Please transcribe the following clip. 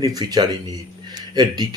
Feature in it. A